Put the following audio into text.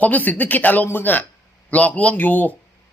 ความรู้สึกนึกคิดอารมณ์มึงอะหลอกลวงอยู่